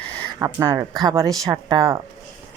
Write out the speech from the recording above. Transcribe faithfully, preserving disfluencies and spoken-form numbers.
আপনার খাবারের স্বাদটা।